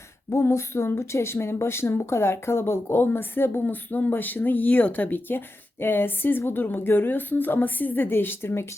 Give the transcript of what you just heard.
Bu musluğun, bu çeşmenin başının bu kadar kalabalık olması bu musluğun başını yiyor tabii ki. Siz bu durumu görüyorsunuz ama siz de değiştirmek